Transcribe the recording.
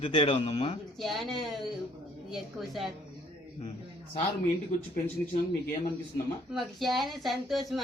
తేడా ఉందమ్మా? ఇప్పుడు చాలా ఎక్కువ సార్. సార్ మీ ఇంటికి వచ్చి పెన్షన్ ఇచ్చినందుకు మీకు ఏమనిపిస్తుందమ్మా? మాకు చాలా సంతోషం.